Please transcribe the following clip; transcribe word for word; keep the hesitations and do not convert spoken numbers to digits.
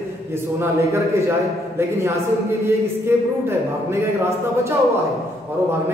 ये सोना लेकर के जाए, लेकिन यहाँ से उनके लिए एक एस्केप रूट है, भागने का एक रास्ता बचा हुआ है और वो भागने।